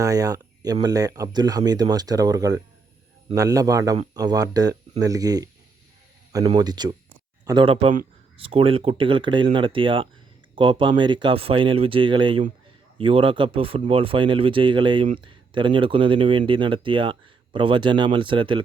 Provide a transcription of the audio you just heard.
MLA Abdul Hameed master അവർകൾ നല്ല പാഠം അവാർഡ് നൽകി അനുമോദിച്ചു. അതോടൊപ്പം സ്കൂളിൽ കുട്ടികൾക്കിടയിൽ നടത്തിയ Copa America final വിജയികളെയും euro cup football final വിജയികളെയും തിരഞ്ഞെടുക്കുന്നതിനു വേണ്ടി നടത്തിയ പ്രവചന മത്സരത്തിൽ.